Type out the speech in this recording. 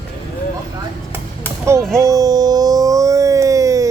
โอ้โห